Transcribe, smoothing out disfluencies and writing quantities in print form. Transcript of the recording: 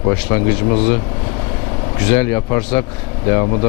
Başlangıcımızı güzel yaparsak devamı da.